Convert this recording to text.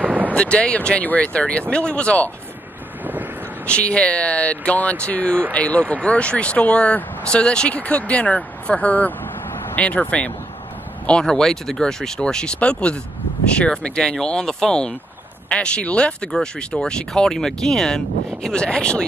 The day of January 30th, Millie was off. She had gone to a local grocery store so that she could cook dinner for her and her family. On her way to the grocery store, she spoke with Sheriff McDaniel on the phone. As she left the grocery store, she called him again. He was actually